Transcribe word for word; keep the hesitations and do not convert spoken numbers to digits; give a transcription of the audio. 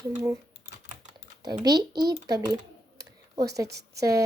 Йому. Тобі і тобі. Ось, кстати, це.